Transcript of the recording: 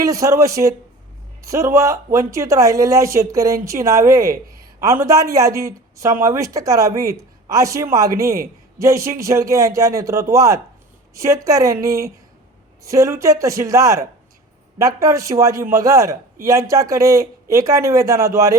सर्व वंचित राहिलेल्या शेतकऱ्यांची नावे अनुदान यादीत समाविष्ट करावीत, अशी मागणी जयसिंग शेळके यांच्या नेतृत्वात शेतकऱ्यांनी सेलूचे तहसीलदार डॉक्टर शिवाजी मगर यांच्याकडे एका निवेदनाद्वारे.